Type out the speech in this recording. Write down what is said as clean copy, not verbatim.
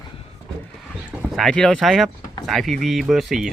สายที่เราใช้ครับ สาย PV เบอร์4